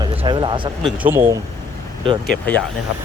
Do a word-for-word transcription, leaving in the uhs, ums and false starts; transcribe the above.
อาจจะใช้เวลาสักหนึ่งชั่วโมง เดินเก็บขยะเนี่ยครับ